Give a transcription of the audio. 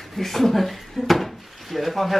你说。姐的放太。